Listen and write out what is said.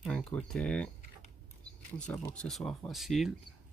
Un côté, comme ça pour que ce soit facile.